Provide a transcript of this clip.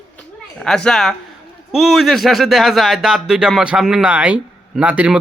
আচ্ছা, ওই যে শেষে দেখা যায় দাঁত দুইটা আমার সামনে নাই, নাতির মতো।